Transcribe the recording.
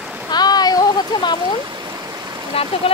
High, ও হচ্ছে মামুন, নাট্যকলা।